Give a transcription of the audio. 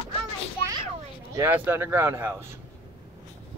Oh, that one. Yeah, it's the underground house.